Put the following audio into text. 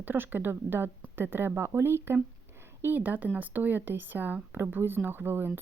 Трошки додати треба олійки і дати настоятися приблизно хвилин.